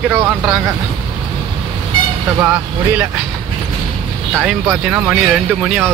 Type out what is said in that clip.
சீக்கிரம் வான்றாங்க. சப்பா முடியல. டைம் பார்த்தீங்கன்னா மணி 2 மணி ஆகுது.